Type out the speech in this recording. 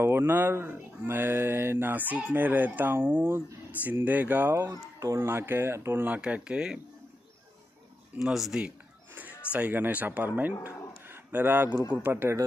Owner. मैं नासिक में रहता हूँ, सिंदेगांव टोल नाका के नज़दीक, साई गणेश अपार्टमेंट। मेरा गुरुकृपा ट्रेडर्स।